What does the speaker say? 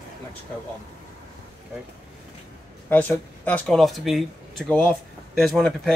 Lexcoat on. Okay. So that's gone off to go off. There's one I prepared.